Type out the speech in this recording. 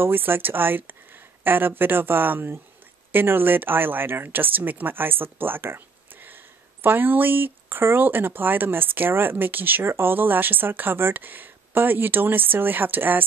Always like to add a bit of inner lid eyeliner just to make my eyes look blacker. Finally, curl and apply the mascara, making sure all the lashes are covered, but you don't necessarily have to add.